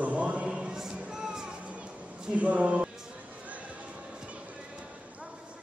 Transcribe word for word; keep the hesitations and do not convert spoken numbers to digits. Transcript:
Somoni, Chisaro.